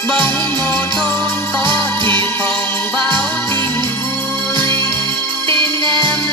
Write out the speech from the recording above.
Bỗng một hôm có thiệp hồng báo tin vui, tin em.